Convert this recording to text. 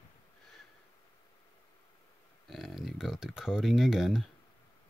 And you go to coding again.